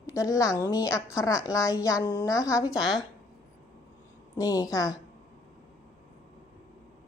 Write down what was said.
ด้านหลังมีอักขระลายยันต์นะคะพี่จ๋า นี่ค่ะ